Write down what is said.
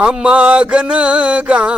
Ama gene ga.